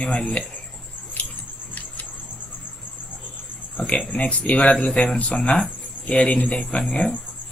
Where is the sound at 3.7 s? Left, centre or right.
Left.